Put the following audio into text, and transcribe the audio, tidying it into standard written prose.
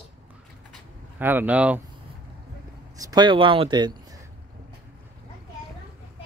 I don't know. Just play around with it.